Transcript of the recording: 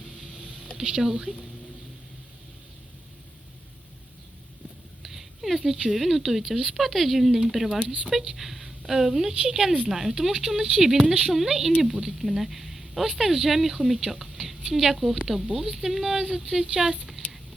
Ти що, глухий? Він нас не чує, він готується вже спати, адже він день переважно спить. Вночі я не знаю, тому що вночі він не шумний і не будить мене. Ось так живе мій хомячок. Всім дякую, хто був зі мною за цей час.